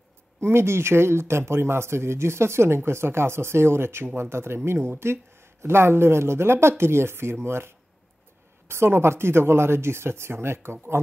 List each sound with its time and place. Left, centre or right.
0.4 s speech: right